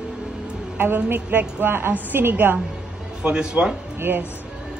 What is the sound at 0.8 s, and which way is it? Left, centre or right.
A woman's voice, right.